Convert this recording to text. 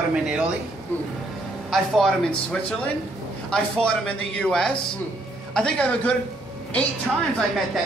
Him in Italy. I fought him in Switzerland. I fought him in the U.S. I think I have a good 8 times I met that.